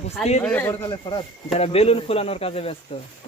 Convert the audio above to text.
উপস্থিত যারা বেলুন ফোলানোর কাজে ব্যস্ত।